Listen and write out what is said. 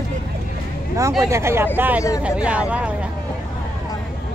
น้องควรจะขยับได้ดูแถวยาวมากเลยค่ะ